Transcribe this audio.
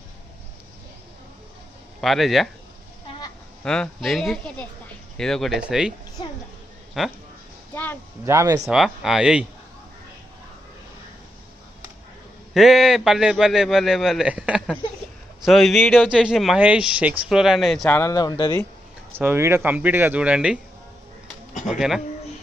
పాలేజా? దేనికి? ఏదో ఒకటి వేస్తాయి. జామ్ వేస్తావా? ఏయ్ ఏ పర్లే పర్లే పర్లే పర్లే. సో ఈ వీడియో వచ్చేసి మహేష్ ఎక్స్ప్లోర్ అనే ఛానల్లో ఉంటుంది. సో వీడియో కంప్లీట్గా చూడండి, ఓకేనా?